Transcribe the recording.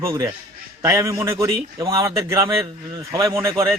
ফকরে। তাই আমি মনে করি এবং আমাদের গ্রামের সবাই মনে করে।